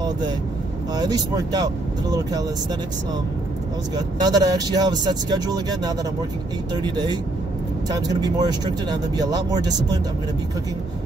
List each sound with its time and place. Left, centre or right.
0.9 s speech: centre
3.9 s speech: centre